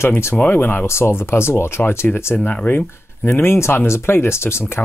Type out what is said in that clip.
Join me tomorrow when I will solve the puzzle, or try to, that's in that room. And in the meantime, there's a playlist of some